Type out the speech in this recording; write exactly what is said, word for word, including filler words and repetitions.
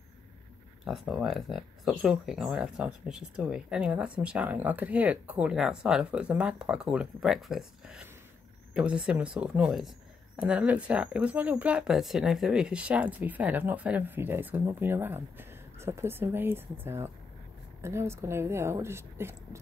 That's not right, isn't it? Stop talking, I won't have time to finish the story. Anyway, that's him shouting. I could hear it calling outside. I thought it was a magpie calling for breakfast. It was a similar sort of noise. And then I looked out. It was my little blackbird sitting over the roof. He's shouting to be fed. I've not fed him for a few days because I've not been around. So I put some raisins out. And now he's gone over there. I want to.